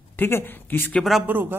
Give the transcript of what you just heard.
ठीक है, किसके बराबर होगा?